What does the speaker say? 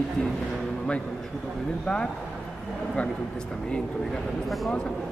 Non ho mai conosciuto quelli del bar, tramite un testamento legato a questa cosa.